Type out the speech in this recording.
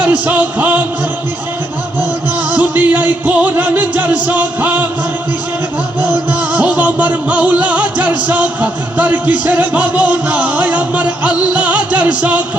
সখা, দুনিয়ায় কোরআন যার সখা, ও আমার মাওলা যার সখা, তার কিসের ভাবনা? আমার আল্লাহ যার সখা।